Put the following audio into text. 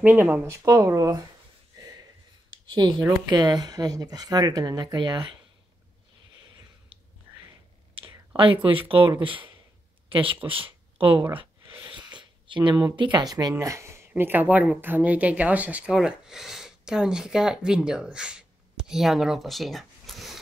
Minne mä myös kouluun. Siinä se lukee, ensinnäkin Kärkölän näköjään. Aikuiskoulutuskeskus, Kouvola. Sinne mun pitäisi mennä. Mikä varmuuttahan ei kenkään asiasta ole. Käynnistäkää Windows. Hieno logo siinä.